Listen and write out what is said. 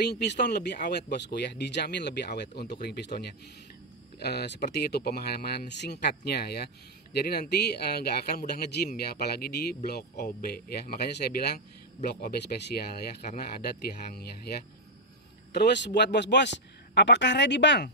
Ring piston lebih awet bosku ya, dijamin lebih awet untuk ring pistonnya. Seperti itu pemahaman singkatnya ya. Jadi nanti nggak akan mudah ngejim ya, apalagi di blok OB ya. Makanya saya bilang blok OB spesial ya, karena ada tihangnya ya. Terus buat bos-bos, apakah ready bang?